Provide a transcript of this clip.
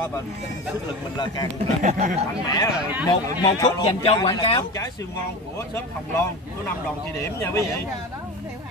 Sức lực mình là càng mạnh mẽ rồi. Một phút dành cho quảng cáo. Trái siêu ngon của shop Hồng Loan số 5 Đoàn Thị Điểm nha quý vị.